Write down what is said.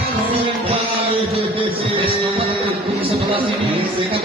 Kembali. Nomor punggung 11 ini.